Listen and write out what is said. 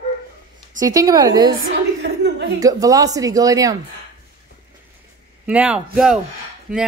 See, think about it is, go, Velocity, go lay down. Now, go. Now.